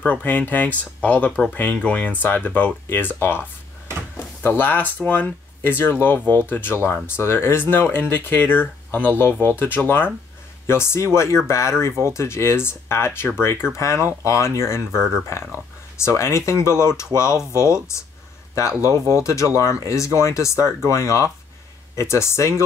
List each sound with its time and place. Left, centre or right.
0.0 s speech: left
15.0 s speech: centre
15.2 s speech: left